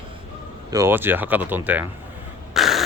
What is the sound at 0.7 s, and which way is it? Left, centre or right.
Speech, centre.